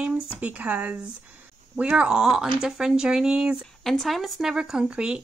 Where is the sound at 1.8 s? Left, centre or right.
Centre.